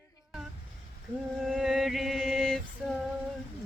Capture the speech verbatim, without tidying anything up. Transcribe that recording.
그립선.